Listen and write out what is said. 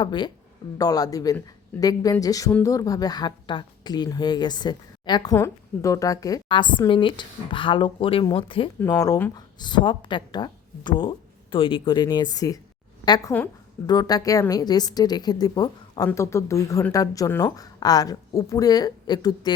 ডলা দিবেন, দেখবেন যে সুন্দরভাবে হাতটা ক্লিন হয়ে গেছে। এখন ডোটাকে 5 মিনিট ভালো করে মথে নরম সফট একটা ডো তৈরি করে নিয়েছি। এখন ডোটাকে আমি রেস্টে রেখে দিব অন্তত 2 ঘন্টার জন্য। আর উপরে একটু তেল।